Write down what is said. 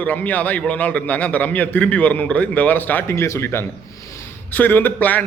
ரம்யா தான் இவ்வளோ நாள் இருந்தாங்க. அந்த ரம்யா திரும்பி வரணுன்றது இந்த வாரம் ஸ்டார்டிங்லேயே சொல்லிட்டாங்க. ஸோ இது வந்து பிளான்.